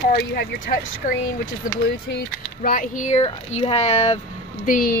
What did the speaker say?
You have your touch screen, which is the Bluetooth. Right here, you have the